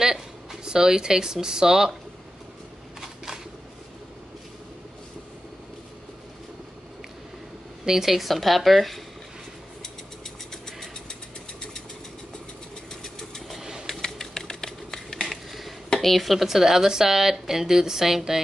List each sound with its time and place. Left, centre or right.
0.0 s speech: centre
7.8 s speech: centre
10.5 s vehicle: centre
13.0 s engine: centre
13.6 s pigeon: centre
13.8 s a sound: centre
15.2 s a sound: centre
16.0 s speech: centre